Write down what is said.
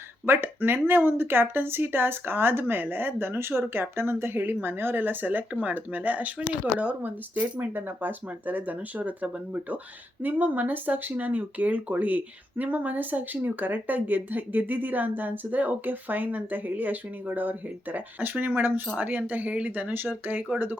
But ನಿನ್ನೆ ಒಂದು captaincy task ಆದಮೇಲೆ ಧನುಷ್ ಅವರು ಕ್ಯಾಪ್ಟನ್ ಅಂತ ಹೇಳಿ ಮನೆಯವರೆಲ್ಲ ಸೆಲೆಕ್ಟ್ ಮಾಡಿದ್ಮೇಲೆ ಅಶ್ವಿನಿ ಗೌಡ ಅವರು ಒಂದು ಸ್ಟೇಟ್ಮೆಂಟನ್ನು ಪಾಸ್ ಮಾಡ್ತಾರೆ. ಧನುಷ್ ಅವ್ರ ಹತ್ರ ಬಂದ್ಬಿಟ್ಟು, ನಿಮ್ಮ ಮನಸ್ಸಾಕ್ಷಿನ ನೀವು ಕೇಳ್ಕೊಳ್ಳಿ, ನಿಮ್ಮ ಮನಸ್ಸಾಕ್ಷಿ ನೀವು ಕರೆಕ್ಟಾಗಿ ಗೆದ್ದಿದ್ದೀರಾ ಅಂತ ಅನ್ಸಿದ್ರೆ ಓಕೆ ಫೈನ್ ಅಂತ ಹೇಳಿ ಅಶ್ವಿನಿ ಗೌಡ ಅವ್ರು ಹೇಳ್ತಾರೆ. ಅಶ್ವಿನಿ ಮೇಡಮ್ ಸಾರಿ ಅಂತ ಹೇಳಿ ಧನುಷ್ ಅವ್ರ ಕೈ ಕೊಡೋದು.